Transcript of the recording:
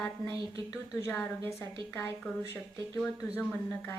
जात नाही की तू तुझ्या आरोग्यासाठी काय करू शकते किंवा तुझं म्हणणं काय.